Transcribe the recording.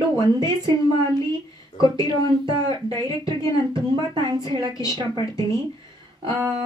ಒಂದೇ ಸಿನಿಮಾ ಅಲ್ಲಿ ಕೊಟ್ಟಿರೋವಂಥ ಡೈರೆಕ್ಟರ್ಗೆ ನಾನು ತುಂಬ thanks ಹೇಳೋಕ್ಕೆ ಇಷ್ಟಪಡ್ತೀನಿ.